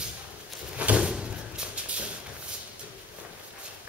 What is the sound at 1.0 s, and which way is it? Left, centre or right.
Thump, centre.